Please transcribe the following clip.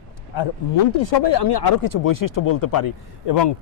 আর মন্ত্রিসভায় আমি আরও কিছু বৈশিষ্ট্য বলতে পারি এবং